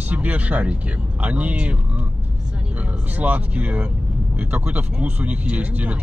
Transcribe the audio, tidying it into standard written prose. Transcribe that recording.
Себе шарики. Они сладкие, какой-то вкус у них есть, или